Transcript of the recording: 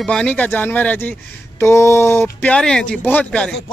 कुर्बानी का जानवर है जी, तो प्यारे हैं जी, बहुत प्यारे।